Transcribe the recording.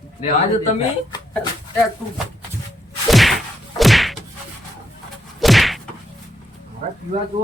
લેવા દો તમે. એ તું મારા પીવા.